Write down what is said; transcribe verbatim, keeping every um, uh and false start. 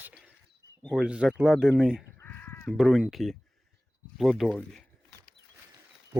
Ось закладені бруньки плодові.